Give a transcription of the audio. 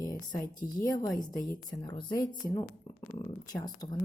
Сайті Єва, і, здається, на Розетці. Ну, часто вона.